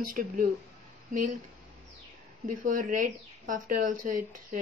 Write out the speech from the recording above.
To blue. Milk before red, after also it red.